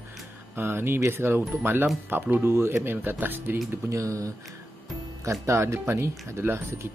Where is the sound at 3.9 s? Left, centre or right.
Right.